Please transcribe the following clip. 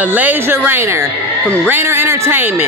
Alasia Rayner from Rayner Entertainment.